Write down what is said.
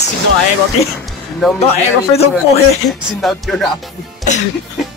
Fiz uma égua aqui. Não me Uma égua fez eu correr. Sinal que eu já fui.